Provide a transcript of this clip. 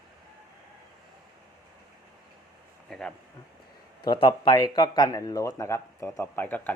นะครับ ตัวต่อไปก็ Guns N' Roses นะครับ ตัวต่อไปก็ Guns